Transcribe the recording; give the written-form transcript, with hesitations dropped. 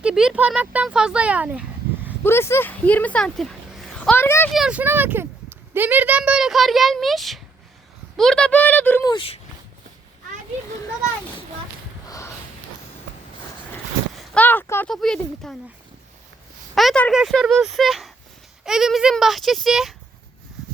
Bir parmaktan fazla yani. Burası 20 santim. Arkadaşlar şuna bakın. Demirden böyle kar gelmiş. Burada böyle durmuş. Abi bunda da aynısı var. Ah, kartopu yedim bir tane. Evet arkadaşlar, burası evimizin bahçesi.